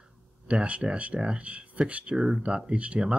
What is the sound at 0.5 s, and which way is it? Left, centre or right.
Speech, right.